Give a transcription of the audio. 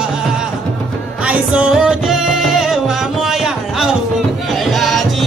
Àìsàn òde wà mọ́ yàrá o, ẹ̀yà jí.